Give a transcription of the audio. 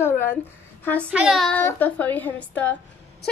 个人，他是 Little Furry Hamster。